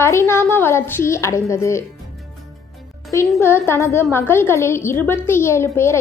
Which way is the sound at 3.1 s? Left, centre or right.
Centre.